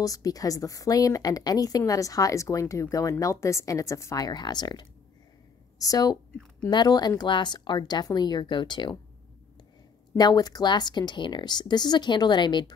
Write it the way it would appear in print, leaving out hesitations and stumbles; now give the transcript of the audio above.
Because the flame and anything that is hot is going to go and melt this, and it's a fire hazard. So metal and glass are definitely your go-to. Now with glass containers, this is a candle that I made.